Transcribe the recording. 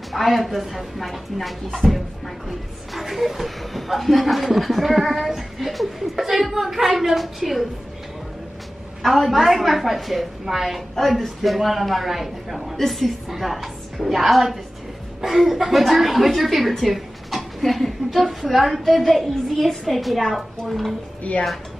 I have those type of my Nikes too, my cleats. Say what kind of tooth? I like my front tooth. I like this tooth. The one on my right, the front one. This tooth's the best. Yeah, I like this tooth. What's your favorite tooth? The front, they're the easiest to get out for me. Yeah.